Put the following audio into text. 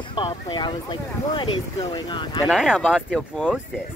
Football player. I was like, what is going on? And I have osteoporosis.